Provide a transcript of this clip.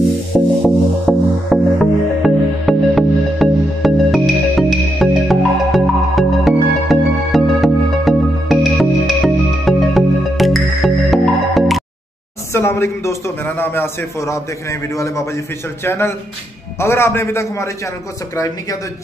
अस्सलाम वालेकुम दोस्तों, मेरा नाम है आसिफ और आप देख रहे हैं वीडियो वाले बाबा जी ऑफिशियल चैनल। अगर आपने अभी तक हमारे चैनल को सब्सक्राइब नहीं किया तो।